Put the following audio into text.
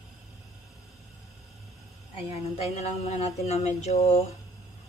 Ayan, antayin na lang muna natin na medyo